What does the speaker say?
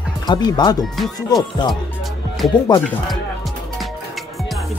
밥이 맛 없을 수가 없다. 고봉밥이다.